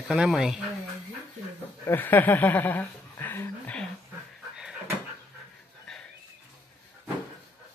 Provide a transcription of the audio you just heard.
Né, mãe? É, o dia inteiro.